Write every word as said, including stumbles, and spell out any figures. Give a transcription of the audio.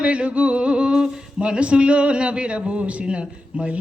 వెలుగు మనసులోన విరబూసిన మల్లె.